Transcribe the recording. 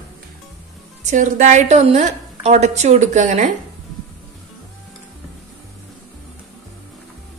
ചെറുതായിട്ടൊന്ന് ഉടച്ചു കൊടുക്കുക അങ്ങനെ.